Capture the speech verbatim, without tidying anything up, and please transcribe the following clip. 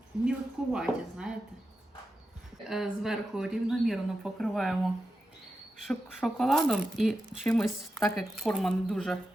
Мілкуваті, знаєте. Е, Зверху рівномірно покриваємо шок- шоколадом і чимось, так як форма не дуже.